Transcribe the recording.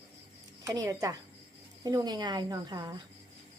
แค่นี้ละจ้ะ เมนูง่ายๆพี่น้องค่ะ